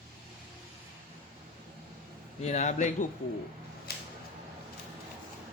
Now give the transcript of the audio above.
นี่นะครับเลขทูปปู่